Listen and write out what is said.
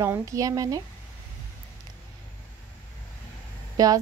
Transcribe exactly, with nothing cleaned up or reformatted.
Brown किया मैंने। प्याज।